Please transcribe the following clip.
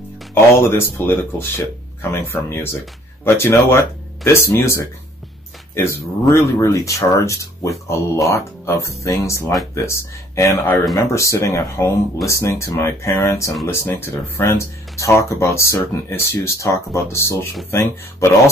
All of this political shit coming from music. But you know what? This music is really, really charged with a lot of things like this. And I remember sitting at home listening to my parents and listening to their friends talk about certain issues, talk about the social thing, but also